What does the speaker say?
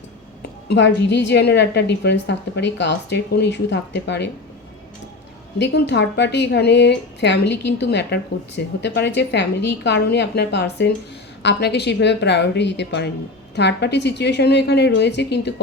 বা রিলিজিয়নের একটা ডিফারেন্স থাকতে পারে, কাস্টের কোনো ইস্যু থাকতে পারে। দেখুন, থার্ড পার্টি এখানে ফ্যামিলি কিন্তু ম্যাটার করছে। হতে পারে যে ফ্যামিলি কারণে আপনার পার্সন আপনাকে সেভাবে প্রায়োরিটি দিতে পারেনি। থার্ড পার্টি সিচুয়েশনও এখানে রয়েছে, কিন্তু।